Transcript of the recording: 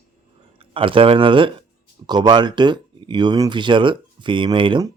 അടുത്ത വരുന്നത് cobalt യൂവിങ് Fisher ഫീമെയിലും.